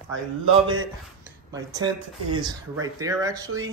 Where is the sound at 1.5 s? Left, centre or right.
Centre.